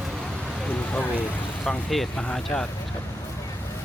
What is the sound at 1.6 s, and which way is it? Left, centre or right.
Speech, centre.